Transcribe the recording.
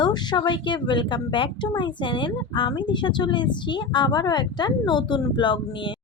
সবাইকে welcome back to my channel. আমি দিশা চলে এসেছি আবারও একটা নতুন ব্লগ নিয়ে।